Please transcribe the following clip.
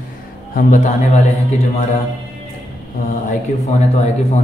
हम बताने वाले हैं कि जो हमारा iQOO phone है, तो iQOO phone.